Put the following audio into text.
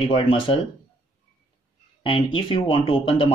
Pterygoid muscle. And if you want to open the